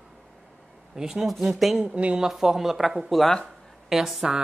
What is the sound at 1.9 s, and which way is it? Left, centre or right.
Speech, right.